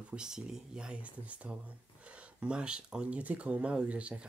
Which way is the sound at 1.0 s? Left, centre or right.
Right.